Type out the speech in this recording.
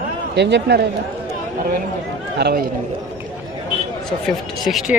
ఏం చెప్పినారు rate? 68. So 50 60.